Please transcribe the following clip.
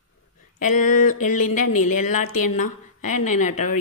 എള്ളിന്റെ എണ്ണയില്ലേ, എള്ളാട്ടി എണ്ണ, ആ എണ്ണയാണ് കേട്ടോ.